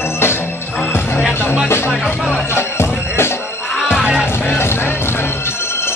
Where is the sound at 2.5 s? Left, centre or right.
Left.